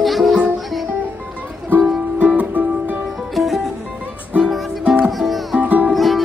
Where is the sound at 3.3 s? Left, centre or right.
Centre.